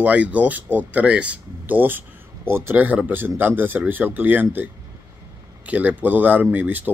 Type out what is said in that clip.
Hay dos o tres representantes de servicio al cliente que le puedo dar mi visto.